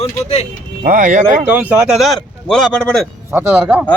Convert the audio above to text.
हा, या का? 51, 7,000. बोला पटपट. 7,000 का?